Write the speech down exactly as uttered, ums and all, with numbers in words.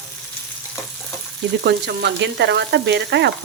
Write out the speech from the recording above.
ఇది కొంచెం మగ్గిన తర్వాత బీరకాయ.